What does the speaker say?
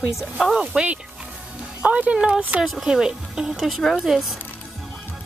Tweezer. Oh, wait. Oh, I didn't notice there's... Okay, wait. There's roses.